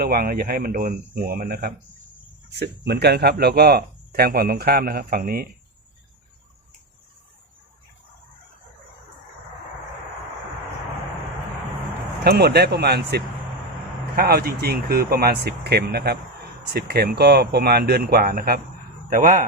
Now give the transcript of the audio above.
ระวังอย่าให้มันโดนหัวมันนะครับ เหมือนกันครับเราก็แทงฝั่งตรงข้ามนะครับ ฝั่งนี้ ทั้งหมดได้ประมาณ10ถ้าเอาจริงๆ คือประมาณ10เข็มนะครับ10เข็มก็ประมาณเดือนกว่านะครับ แต่ว่า